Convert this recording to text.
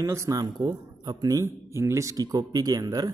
Animals नाम को अपनी इंग्लिश की कॉपी के अंदर।